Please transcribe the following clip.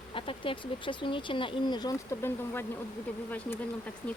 A tak to jak sobie przesuniecie na inny rząd, to będą ładnie odbudowywać, nie będą tak.